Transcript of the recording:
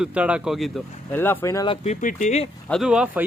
ಸುತ್ತಾಡಕ್ ಹೋಗಿದ್ದು. ಎಲ್ಲ ಫೈನಲ್ ಆಗಿ PPT ಅದು.